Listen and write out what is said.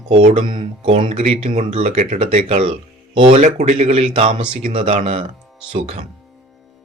ഓടും കോൺക്രീറ്റും കൊണ്ടുള്ള കെട്ടിടത്തേക്കാൾ ഓലക്കുടിലുകളിൽ താമസിക്കുന്നതാണ് സുഖം.